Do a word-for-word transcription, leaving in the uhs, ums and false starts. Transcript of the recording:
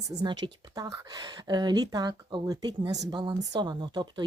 Значить, птах, е, літак летить незбалансовано, тобто.